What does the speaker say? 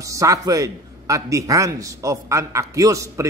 Suffered at the hands of an accused.